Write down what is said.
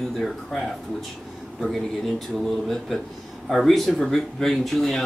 Their craft, which we're going to get into a little bit. But our reason for bringing Juliann